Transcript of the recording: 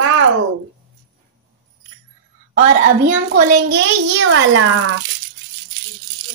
Wow. और अभी हम खोलेंगे ये वाला।